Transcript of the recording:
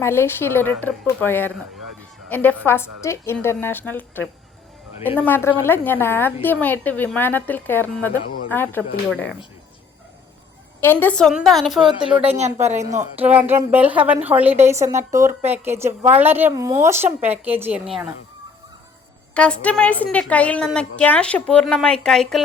മലേഷ്യയിലൊരു trip പോയായിരുന്നു. എന്റെ first international trip എന്ന് മാത്രമല്ല, ഞാൻ ആദ്യമായിട്ട് വിമാനത്തിൽ കയറുന്നതും ആ ട്രിപ്പിലൂടെയാണ്. എന്റെ സ്വന്തം അനുഭവത്തിലൂടെ ഞാൻ പറയുന്നു, ട്രിവാൻഡ്രം ബെൽഹവൻ ഹോളിഡേയ്സ് എന്ന ടൂർ പാക്കേജ് വളരെ മോശം പാക്കേജ് തന്നെയാണ്. കസ്റ്റമേഴ്സിന്റെ കയ്യിൽ നിന്ന് ക്യാഷ് പൂർണ്ണമായി കൈക്കൽ.